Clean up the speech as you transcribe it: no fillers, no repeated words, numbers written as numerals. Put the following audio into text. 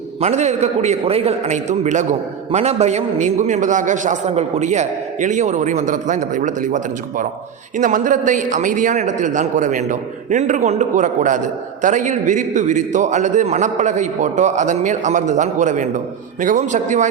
மனதில் இருக்கக்கூடிய குறைகள் அனைத்தும் விலகும், மனபயம் நீங்கும் என்பதாக சாஸ்திரங்கள் கூறிய எளிய ஒரு மந்திரத்தை தான் இந்த பதிவில் தெளிவாக தெரிஞ்சுக்க போகிறோம். இந்த மந்திரத்தை அமைதியான இடத்தில் தான் கூற வேண்டும். நின்று கொண்டு கூறக்கூடாது. தரையில் விரிப்பு விரித்தோ அல்லது மணப்பலகை போட்டோ அதன் மேல் அமர்ந்துதான் கூற வேண்டும். மிகவும் சக்தி வாய்ந்த.